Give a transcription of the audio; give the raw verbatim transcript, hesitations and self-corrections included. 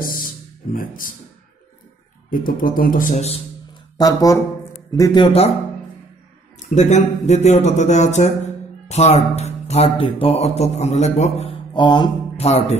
Match. এই তো প্রথমটা শেষ। তারপর দ্বিতীয়টা দেখেন, দ্বিতীয়টাতে দেওয়া আছে থার্ড, থার্টি, তো অর্থাৎ আমরা লিখব অন থার্টি।